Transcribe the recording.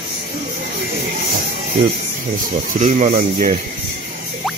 그래서 들을 만한 게.